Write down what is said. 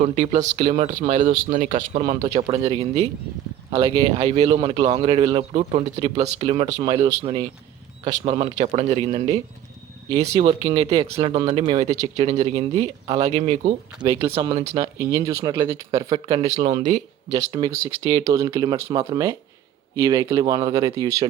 20+ kilometres mileage వస్తుందని customer మనతో చెప్పడం జరిగింది. అలాగే హైవేలో మనకి లాంగ్ రైడ్ వెళ్ళినప్పుడు 23+ కిలోమీటర్స్ మైలేజ్ వస్తుందని కస్టమర్ మనకి చెప్పడం జరిగిందండి. ఏసీ వర్కింగ్ అయితే ఎక్సలెంట్ ఉందండి, మేమైతే చెక్ చేయడం జరిగింది. అలాగే మీకు వెహికల్ సంబంధించిన ఇంజిన్ చూసుకున్నట్లయితే పర్ఫెక్ట్ కండిషన్లో ఉంది. జస్ట్ మీకు 68,000 కిలోమీటర్స్ మాత్రమే ఈ వెహికల్ ఓనర్ గారు అయితే యూజ్ చేయడం.